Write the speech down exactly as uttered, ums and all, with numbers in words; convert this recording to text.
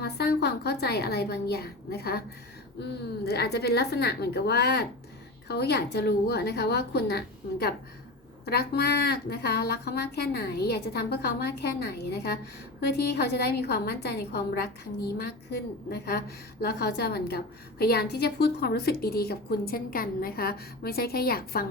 มาสร้างความเข้าใจอะไรบางอย่างนะคะอืมหรืออาจจะเป็นลักษณะเหมือนกับว่า เขาอยากจะรู้อะนะคะว่าคุณนะเหมือนกับ รักมากนะคะ รักเขามากแค่ไหน อยากจะทำเพื่อเขามากแค่ไหนนะคะ เพื่อที่เขาจะได้มีความมั่นใจในความรักครั้งนี้มากขึ้นนะคะ แล้วเขาจะเหมือนกับพยายามที่จะพูดความรู้สึกดีๆกับคุณเช่นกันนะคะ ไม่ใช่แค่อยากฟัง